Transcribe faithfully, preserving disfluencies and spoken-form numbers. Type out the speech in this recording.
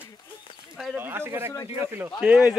আশিকের একদম ঠিক আছিল। সেই।